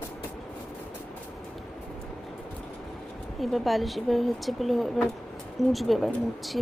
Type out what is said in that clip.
এবার বালিশ এবার হচ্ছে বলে এবার মুছবো, এবার মুছছি।